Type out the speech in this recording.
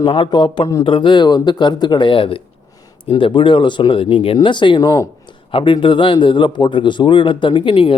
Not ஓப்பன்ன்றது வந்து கருத்து கிடையாது. இந்த வீடியோவில் சொல்லுது நீங்கள் என்ன செய்யணும் அப்படின்றது தான் இந்த இதில் போட்டிருக்கு. சூரியனத்தன்னைக்கு நீங்கள்